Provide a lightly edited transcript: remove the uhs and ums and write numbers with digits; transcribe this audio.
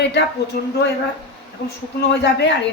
এটা প্রচণ্ড এবার এরকম শুকনো হয়ে যাবে। আর।